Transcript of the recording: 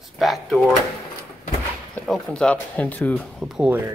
This back door that opens up into the pool area.